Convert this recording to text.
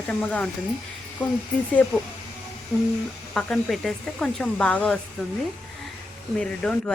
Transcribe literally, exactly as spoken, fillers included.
చెమ్మగా ఉంటుంది. కొద్దిసేపు పక్కన పెట్టేస్తే కొంచెం బాగా వస్తుంది. మీరు డోంట్.